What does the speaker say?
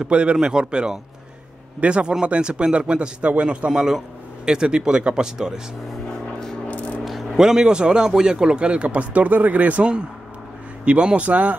Se puede ver mejor, pero de esa forma también se pueden dar cuenta si está bueno o está malo este tipo de capacitores. Bueno amigos, ahora voy a colocar el capacitor de regreso y vamos a